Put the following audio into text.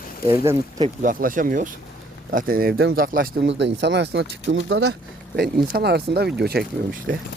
Evden pek uzaklaşamıyoruz. Zaten evden uzaklaştığımızda, insan arasına çıktığımızda da ben insan arasında video çekmiyorum işte.